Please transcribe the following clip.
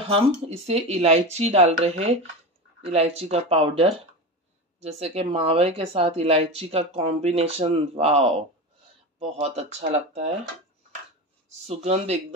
हम इसे इलायची डाल रहे हैं, इलायची का पाउडर, जैसे कि मावे के साथ इलायची का कॉम्बिनेशन, वाओ, बहुत अच्छा लगता है। सुगंध एकदम।